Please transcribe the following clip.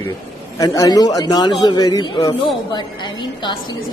And I know Adnan is a very No, but I mean, casting is.